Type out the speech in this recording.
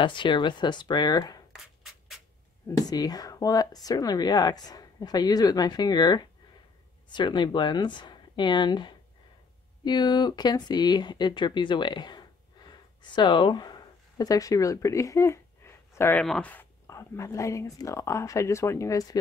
Test here with the sprayer and see. Well, that certainly reacts. If I use it with my finger, it certainly blends, and you can see it drippies away. So it's actually really pretty. Sorry, I'm off. Oh, my lighting is a little off. I just want you guys to be